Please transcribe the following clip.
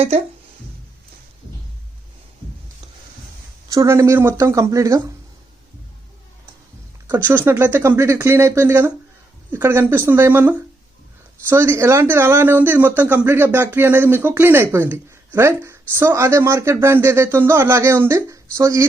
అయితే చూడండి మీరు మొత్తం కంప్లీట్గా ఇక్కడ చూసినట్లయితే కంప్లీట్గా క్లీన్ అయిపోయింది కదా. ఇక్కడ కనిపిస్తుందా ఏమన్నా? సో ఇది ఎలాంటిది అలానే ఉంది. ఇది మొత్తం కంప్లీట్గా బ్యాక్టీరియా అనేది మీకు క్లీన్ అయిపోయింది, రైట్. సో అదే మార్కెట్ బ్రాండ్ ఏదైతే ఉందో అలాగే ఉంది. సో ఈ